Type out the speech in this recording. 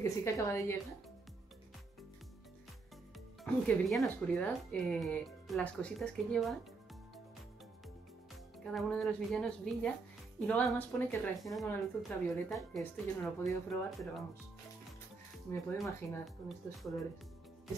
Que sí que acaba de llegar, que brilla en la oscuridad, las cositas que lleva, cada uno de los villanos brilla, y luego además pone que reacciona con la luz ultravioleta, que esto yo no lo he podido probar, pero vamos, me puedo imaginar con estos colores.